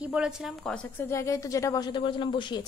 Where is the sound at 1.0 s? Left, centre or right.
Left.